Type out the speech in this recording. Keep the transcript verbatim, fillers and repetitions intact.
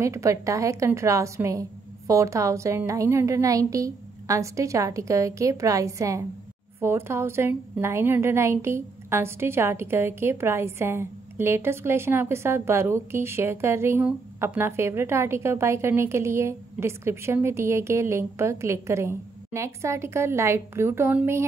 में दुपट्टा है कंट्रास्ट में। Four thousand nine hundred ninety unstitch article के प्राइस हैं। Four thousand nine hundred ninety unstitch article के प्राइस हैं। लेटेस्ट कलेक्शन आपके साथ बारूक की शेयर कर रही हूँ। अपना favourite article by करने के लिए डिस्क्रिप्शन में दिए गए लिंक पर क्लिक करें। Next article light blue tone में है।